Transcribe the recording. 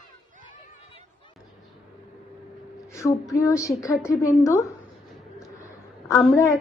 সুপ্রিয় শিক্ষার্থীবৃন্দ, আমরা।